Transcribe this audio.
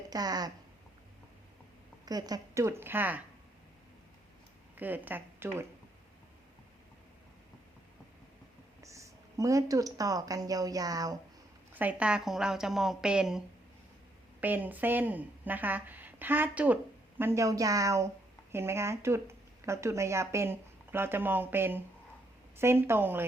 จากจุดค่ะ เกิดจากจุด เมื่อจุดต่อกันยาวๆ สายตาของเราจะมองเป็นเส้นนะคะ ถ้าจุดมันยาวๆ เห็นไหมคะ จุดเราจุดมายาวเป็น เราจะมองเป็นเส้นตรงเลย